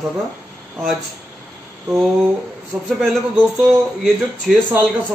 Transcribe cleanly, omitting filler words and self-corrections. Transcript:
था आज। तो सबसे पहले तो दोस्तों ये जो 6 साल का।